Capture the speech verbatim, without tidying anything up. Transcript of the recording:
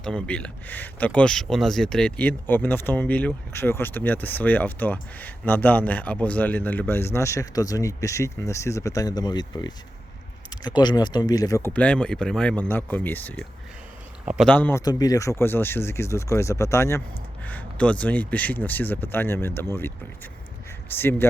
Автомобіля. Також у нас є trade-in, обмін автомобілів. Якщо ви хочете міняти своє авто на дане або взагалі на любе з наших, то дзвоніть, пишіть, на всі запитання дамо відповідь. Також ми автомобілі викупляємо і приймаємо на комісію. А по даному автомобілі, якщо у когось залишились якісь додаткові запитання, то дзвоніть, пишіть, на всі запитання ми дамо відповідь. Всім дякую.